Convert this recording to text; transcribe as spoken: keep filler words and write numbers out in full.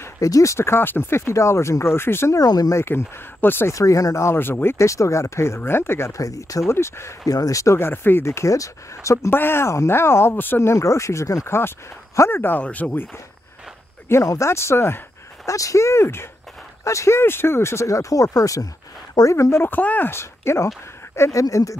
It used to cost them fifty dollars in groceries, and they're only making, let's say, three hundred dollars a week. They still gotta pay the rent. They gotta pay the utilities. You know, they still gotta feed the kids. So, wow, now all of a sudden them groceries are gonna cost a hundred dollars a week. You know, that's, uh, that's huge. That's huge to a poor person or even middle class, you know. And, and, and